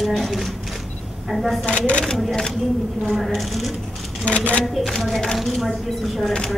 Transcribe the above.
Lelaki. Adalah saya, Nuri Ashlin binti Muhammad Razi, yang dilantik sebagai ahli Majlis Mesyuarat.